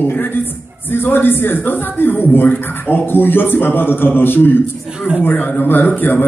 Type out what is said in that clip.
Credit since all these years, does that even work? Uncle, you see my bank account, I'll show you. Don't even worry, I don't care about.